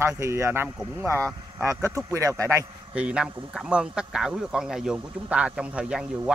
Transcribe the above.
Thôi thì Nam cũng kết thúc video tại đây. Thì Nam cũng cảm ơn tất cả quý bà con nhà vườn của chúng ta trong thời gian vừa qua.